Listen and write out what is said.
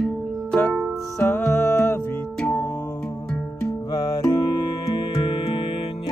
Tat Savitur Varenyam.